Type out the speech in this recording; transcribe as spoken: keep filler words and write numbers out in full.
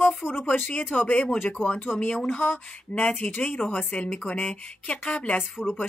با فروپاشی تابع موج کوانتومی اون‌ها نتیجه‌ای رو حاصل می‌کنه که قبل از فروپاشی.